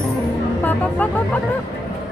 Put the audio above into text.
Ba, ba, ba, ba, ba, ba.